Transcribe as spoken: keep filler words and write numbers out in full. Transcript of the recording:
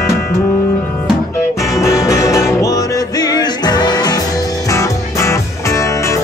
One of these nights.